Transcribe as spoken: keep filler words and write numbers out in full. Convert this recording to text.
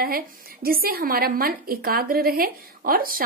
है, जिससे हमारा मन एकाग्र रहे और।